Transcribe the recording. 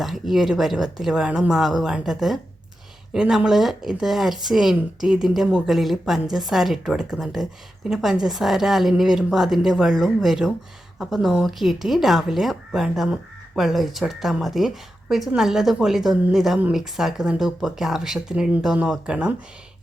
ഈ ഒരു പരുവത്തിൽ വേണം മാവ് വേണ്ടത്. ഇനി നമ്മൾ ഇത് അരച്ച് കഴിഞ്ഞിട്ട് ഇതിന്റെ മുകളിൽ പഞ്ചസാര ഇട്ട് കൊടുക്കുന്നുണ്ട്. പിന്നെ പഞ്ചസാര അലിഞ്ഞ് വരുമ്പോൾ അതിന്റെ വെള്ളവും വരും. അപ്പോൾ നോക്കിയിട്ട് രാവിലെ വേണ്ട വെള്ളം ഒഴിച്ച് കൊടുത്താൽ മതി. അപ്പോൾ ഇത് നല്ലതുപോലെ ഇതൊന്ന് ഇതാ മിക്സ് ആക്കുന്നുണ്ട്. ഉപ്പൊക്കെ ആവശ്യത്തിന് ഉണ്ടോ നോക്കണം.